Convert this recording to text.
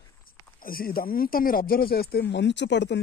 ఇదంతా మీరు అబ్జర్వ్ చేస్తే మంచు పడుతున్న.